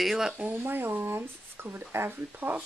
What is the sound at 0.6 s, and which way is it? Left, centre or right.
Speech, right.